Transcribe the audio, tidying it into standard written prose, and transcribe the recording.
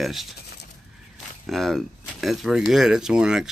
That's pretty good. That's more than I